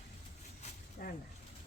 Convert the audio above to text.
വേണ്ട.